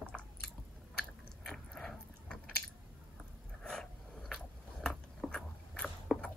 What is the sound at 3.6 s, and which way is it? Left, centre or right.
Biting, centre.